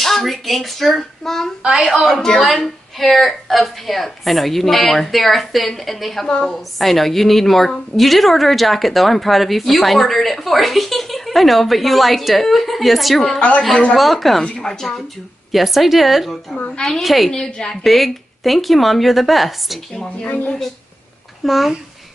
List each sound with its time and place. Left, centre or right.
0.0 s hands: centre
1.6 s speech: centre
2.0 s a woman's voice: centre
6.2 s a woman's voice: centre
6.8 s a woman's voice: centre
14.4 s a woman's voice: centre
15.5 s a woman's voice: centre
16.5 s a woman's voice: left
17.0 s a woman's voice: centre
17.3 s a woman's voice: centre
17.8 s a woman's voice: centre
19.9 s a woman's voice: centre
20.2 s speech: left
21.5 s a woman's voice: centre